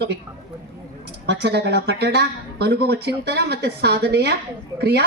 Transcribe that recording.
ವಚನಗಳ ಪಠಣ, ಅನುಭವ ಚಿಂತನ ಮತ್ತೆ ಸಾಧನೆಯ ಕ್ರಿಯಾ.